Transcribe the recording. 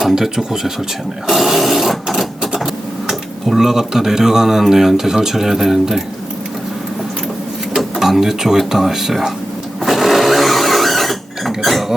반대쪽 호스에 설치했네요. 올라갔다 내려가는 애한테 설치를 해야 되는데 반대쪽에다가 했어요. 당겼다가.